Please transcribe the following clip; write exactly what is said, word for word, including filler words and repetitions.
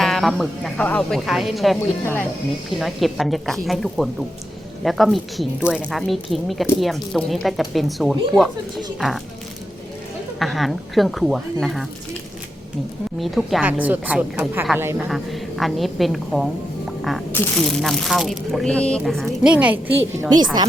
ปลาหมึกนะคะ เขาเอาไปขายให้หนู แช่ฟิตมา หมื่นเท่าไหร่ แบบนี้พี่น้อยเก็บบรรยากาศให้ทุกคนดู แล้วก็มีขิงด้วยนะคะ มีขิงมีกระเทียม ตรงนี้ก็จะเป็นโซนพวกอ่าอาหารเครื่องครัวนะคะนี่มีทุกอย่างเลยไข่เคยผักนะคะ อันนี้เป็นของอ่าที่จีนนำเข้าหมดเลยนะคะ นี่ไงที่ พี่น้อย นี่สาม